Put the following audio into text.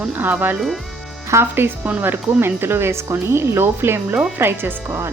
ఆవాలు, half tea spoon వరకు మెంతులు వేసుకొని లో ఫ్లేమ్లో ఫ్రై చేసుకోవాలి.